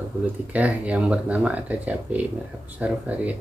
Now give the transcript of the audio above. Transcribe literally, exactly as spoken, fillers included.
puluh tiga. Yang pertama ada cabai merah besar varietas.